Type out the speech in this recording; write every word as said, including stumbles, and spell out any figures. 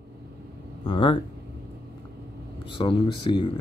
All right. So let me see.